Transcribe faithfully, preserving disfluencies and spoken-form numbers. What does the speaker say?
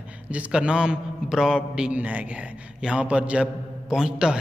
जिसका नाम ब्रॉबडिगनैग है। यहाँ पर जब पहुँचता।